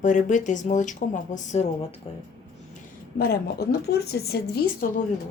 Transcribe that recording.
Перебитий з молочком або з сироваткою. Беремо одну порцію, це 2 столові ложки.